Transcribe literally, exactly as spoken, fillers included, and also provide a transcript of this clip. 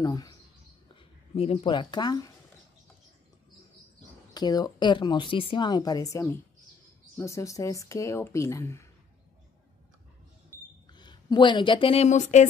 No. Miren por acá. Quedó hermosísima, me parece a mí. No sé ustedes qué opinan. Bueno, ya tenemos